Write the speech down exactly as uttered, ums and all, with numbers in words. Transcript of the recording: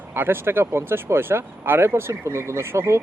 আঠাশ টাকা পঞ্চাশ পয়সা, আড়াই পার্সেন্ট প্রণোদনা সহ।